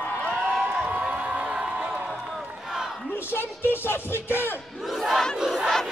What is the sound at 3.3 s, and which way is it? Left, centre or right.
Music, left.